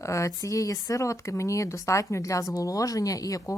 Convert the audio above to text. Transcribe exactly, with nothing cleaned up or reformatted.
Цієї сироватки мені достатньо для зволоження і якогось.